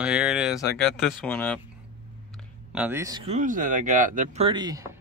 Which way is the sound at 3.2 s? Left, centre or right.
Right.